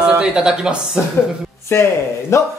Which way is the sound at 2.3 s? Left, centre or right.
Left.